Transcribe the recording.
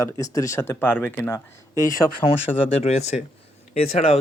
স্ত্রীর সাথে পারবে কিনা, এই সব সমস্যা যাদের রয়েছে। এছাড়াও।